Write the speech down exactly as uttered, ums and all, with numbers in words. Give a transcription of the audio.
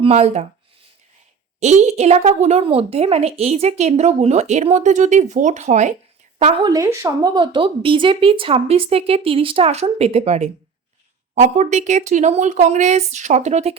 মালদা, এই এলাকাগুলোর মধ্যে, মানে এই যে কেন্দ্রগুলো, এর মধ্যে যদি ভোট হয় তাহলে সম্ভবত বিজেপি ছাব্বিশ থেকে তিরিশটা আসন পেতে পারে। অপরদিকে তৃণমূল কংগ্রেস সতেরো থেকে।